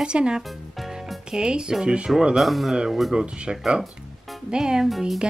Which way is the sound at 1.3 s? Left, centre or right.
Right.